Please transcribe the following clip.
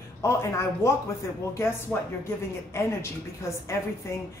Oh, and I walk with it. Well, guess what? You're giving it energy because everything